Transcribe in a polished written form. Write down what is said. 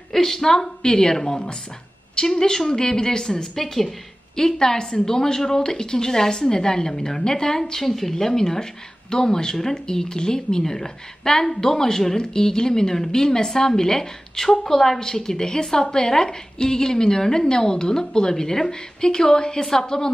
3 tam bir yarım olması. Şimdi şunu diyebilirsiniz. Peki ilk dersin do majör oldu, ikinci dersin neden la minör? Neden? Çünkü la minör do majörün ilgili minörü. Ben do majörün ilgili minörünü bilmesem bile çok kolay bir şekilde hesaplayarak ilgili minörünün ne olduğunu bulabilirim. Peki o hesaplama